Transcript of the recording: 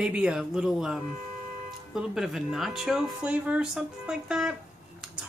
Maybe a little bit of a nacho flavor or something like that. It's